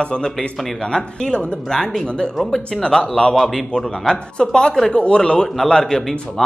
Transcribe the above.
வந்து பிளேஸ் பண்ணியிருக்காங்க. கீழே வந்து பிராண்டிங் வந்து ரொம்ப சின்னதா லாவா அப்படின்னு போட்டிருக்காங்க. ஸோ பார்க்கறதுக்கு ஓரளவு நல்லா இருக்கு அப்படின்னு சொல்லலாம்.